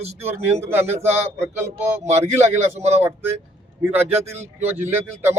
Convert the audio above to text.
परिस्थितीवर नियंत्रण आणण्याचा प्रकल्प मार्गी लागेल असं मला वाटतंय. मी राज्यातील किंवा जिल्ह्यातील तमाम.